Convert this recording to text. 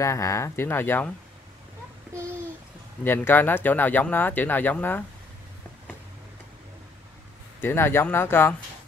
Ra hả? Chữ nào giống? Nhìn coi nó chỗ nào giống nó, chữ nào giống nó? Chữ nào giống nó con?